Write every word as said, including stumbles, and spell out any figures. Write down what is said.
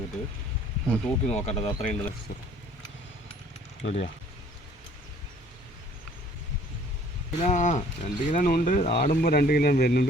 തൂക്കി നോക്കേണ്ടത് അത്രയുണ്ട്. റെഡിയാ. കിലോ, ആ രണ്ട് കിലോ ഉണ്ട്. ആടുമ്പോൾ രണ്ട് കിലോ വരുന്നുണ്ട്.